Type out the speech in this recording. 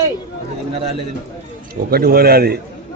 ఒకటి పోలే అది.